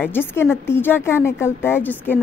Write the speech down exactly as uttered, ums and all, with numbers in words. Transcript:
है, जिसके नतीजा क्या निकलता है, जिसके।